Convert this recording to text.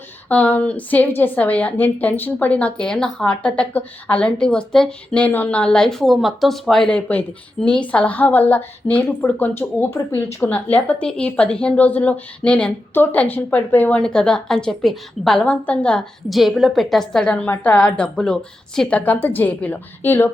Save చేసావయ్యా. నేను tension పడి నాకు ఏమన్నా హార్ట్ అటాక్ అలాంటివి వస్తే నేను నా లైఫ్ మొత్తం స్పాయిల్ అయిపోయేది. నీ సలహా వల్ల నేను ఇప్పుడు కొంచెం ఊపిరి పీల్చుకున్నా, లేకపోతే ఈ 15 రోజుల్లో నేను ఎంతో టెన్షన్ పడిపోయేవాడిని కదా అని చెప్పి బలవంతంగా జేబులో పెట్టేస్తాడనమాట ఆ డబ్బులు సీతాకాంత్ జేబులో. ఈలోపు.